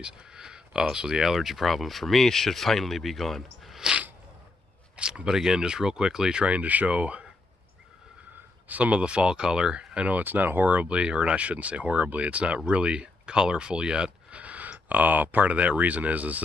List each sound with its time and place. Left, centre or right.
0.3 s a sound: right
0.9 s speech: centre
4.9 s speech: right
5.2 s speech: centre
6.4 s speech: right
8.6 s speech: right
8.9 s speech: right
10.0 s speech: right
10.8 s speech: right
14.3 s speech: right